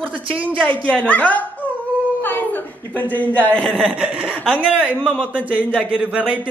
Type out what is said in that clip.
കുറച്ച് ചേഞ്ച് ആക്കിയാലോ? ഇപ്പം ചേഞ്ച് ആയേനെ. അങ്ങനെ ഇമ്മ മൊത്തം ചേഞ്ച് ആക്കി ഒരു വെറൈറ്റി.